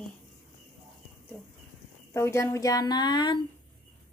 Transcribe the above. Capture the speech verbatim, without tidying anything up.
Tuh. Hujan-hujanan.